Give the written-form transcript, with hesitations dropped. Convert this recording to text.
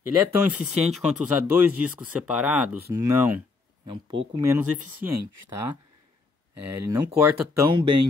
Ele é tão eficiente quanto usar dois discos separados? Não. É um pouco menos eficiente, tá? Ele não corta tão bem.